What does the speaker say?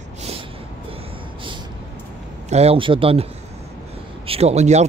I also done Scotland Yard.